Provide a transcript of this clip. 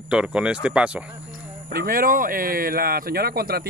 Con este paso. Primero, la señora contratista.